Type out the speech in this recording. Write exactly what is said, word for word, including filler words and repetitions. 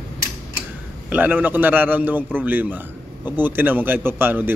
Wala naman ako nararamdamang problema. Mabuti naman kahit papaano, di.